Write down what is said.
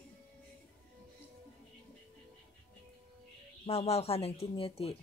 Mau mau khan engtin nge tih?